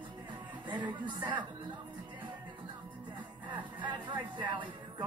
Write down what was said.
The better you sound. That's right, Sally. Go.